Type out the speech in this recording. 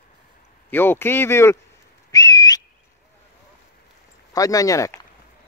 Jó, kívül. Hagyj menjenek!